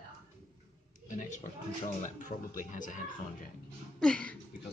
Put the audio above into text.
An Xbox controller that probably has a headphone jack. Because